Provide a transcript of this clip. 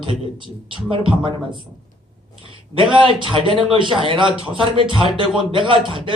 되겠지. 천만의 반만의 말씀. 내가 잘 되는 것이 아니라 저 사람이 잘 되고 내가 잘.